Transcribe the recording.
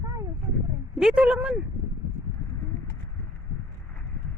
Tayo, syempre. Dito lang man.